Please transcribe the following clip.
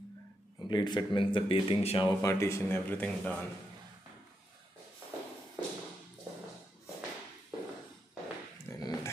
Complete fitments, the bathing, shower partition, everything done. And